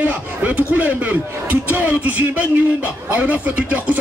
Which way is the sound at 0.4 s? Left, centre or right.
Right.